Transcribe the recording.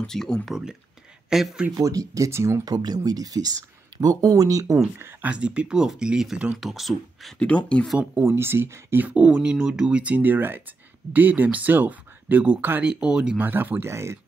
To your own problem. Everybody get im own problem wey dey face. But Ooni own, as the people of Ile-Ife don talk so, they don inform Ooni say if Ooni no do wetin dey right, they themselves, they go carry all the matter for their head.